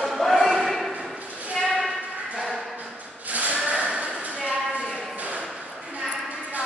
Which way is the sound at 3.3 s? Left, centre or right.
Right.